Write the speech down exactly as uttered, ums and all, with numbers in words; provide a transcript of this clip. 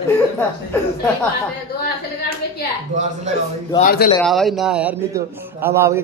सही बात है, द्वार से लगा में क्या है? द्वार से लगा भाई, द्वार से लगा भाई ना यार, नहीं तो हम आपके।